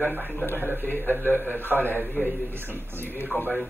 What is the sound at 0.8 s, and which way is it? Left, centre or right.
Speech, left.